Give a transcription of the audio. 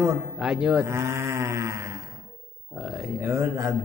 Lanjut. Nah. Oh, iya. Lanjut.